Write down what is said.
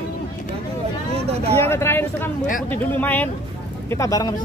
Iya, terakhir itu kan putih dulu main. Kita bareng.